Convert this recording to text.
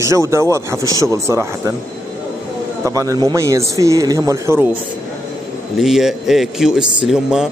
الجودة واضحة في الشغل صراحة. طبعا المميز فيه اللي هم الحروف اللي هي AQS اللي هم.